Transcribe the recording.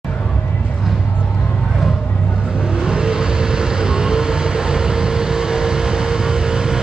(no speech)